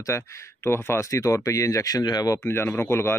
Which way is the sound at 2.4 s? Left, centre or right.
Left.